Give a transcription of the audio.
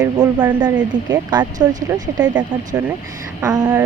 গোল বারান্দার এদিকে কাজ চলছিল, সেটাই দেখার জন্যে। আর।